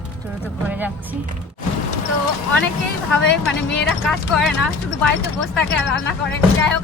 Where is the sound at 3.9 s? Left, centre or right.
Centre.